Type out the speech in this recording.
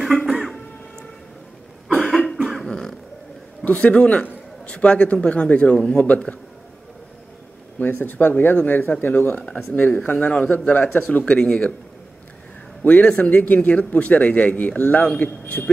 तुसिर्रूना, छुपा के तुम पैगाम भेज रहे हो मोहब्बत का। मैं ऐसा छुपा के भेजा तो मेरे साथ लोग, मेरे ख़ानदान वालों के साथ ज़रा अच्छा सलूक करेंगे। अगर वो ये ना समझे कि इनकी हरकत पूछता रह जाएगी। अल्लाह उनके छुपे।